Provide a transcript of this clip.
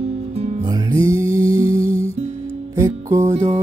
멀리 백고도.